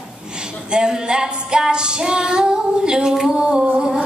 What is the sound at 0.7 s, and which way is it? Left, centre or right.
Female singing, centre.